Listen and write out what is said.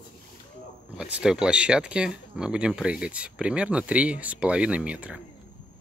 Вот с той площадки мы будем прыгать. Примерно 3,5 метра.